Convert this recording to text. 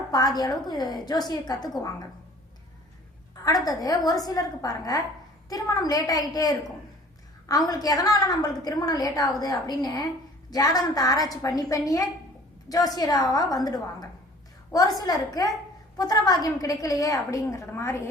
பாதி அளவுக்கு ஜோசியர் கற்றுக்குவாங்க. அடுத்தது ஒரு சிலருக்கு பாருங்கள், திருமணம் லேட் ஆகிட்டே இருக்கும். அவங்களுக்கு எதனால் நம்மளுக்கு திருமணம் லேட் ஆகுது அப்படின்னு ஜாதகத்தை ஆராய்ச்சி பண்ணி பண்ணியே ஜோசியராக வந்துடுவாங்க. ஒரு சிலருக்கு புத்திரபாகியம் கிடைக்கலையே அப்படிங்கிறது மாதிரி.